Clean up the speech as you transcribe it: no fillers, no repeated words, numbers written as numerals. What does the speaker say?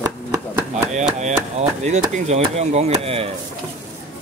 係啊係啊，哦，你都經常去香港嘅。